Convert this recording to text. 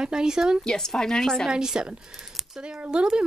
597? Yes, 597. 597. So they are a little bit